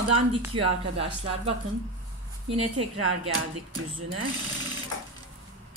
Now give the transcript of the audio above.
Dikiyor arkadaşlar. Bakın yine tekrar geldik düzüne.